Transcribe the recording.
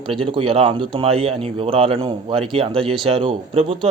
ప్రజలకు ఎలా అందుతున్నాయి అని వివరాలను వారికి అందజేశారు. ప్రభుత్వ